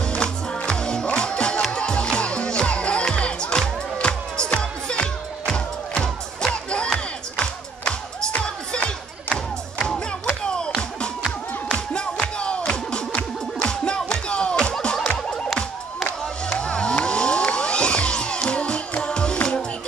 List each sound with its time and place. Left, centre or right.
0.0 s music: centre
5.9 s music: centre
11.9 s music: centre
15.5 s music: centre
16.5 s music: centre